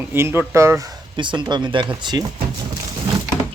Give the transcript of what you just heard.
ইনডোরটার পিছনটা আমি দেখাচ্ছি।